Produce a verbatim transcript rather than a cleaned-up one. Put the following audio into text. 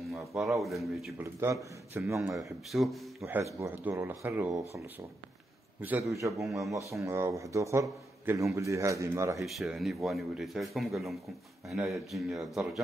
برا ولا الماء يجيب للدار، ثم حبسوه وحاسبوه واحد الدور الآخر وخلصوه. وزادوا جابوا maçon واحد آخر، قال لهم باللي هذه ما راهيش niveau، راني وريتها لكم. قال لهم هنايا تجي درجه.